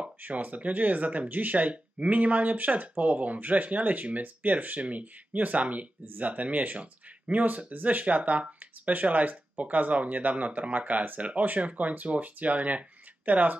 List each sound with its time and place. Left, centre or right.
0.2 s speech: right